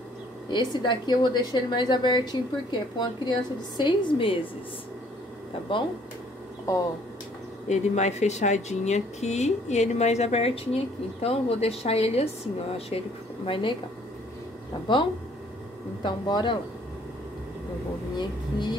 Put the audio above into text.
Esse daqui eu vou deixar ele mais abertinho, porque é pra uma criança de 6 meses, tá bom? Ó, ele mais fechadinho aqui e ele mais abertinho aqui. Então, eu vou deixar ele assim, ó, achei ele mais legal, tá bom? Então, bora lá. Eu vou vir aqui.